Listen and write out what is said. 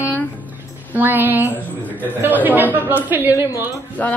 אתם רוצים להיות בבלוג של לילי מור? לא.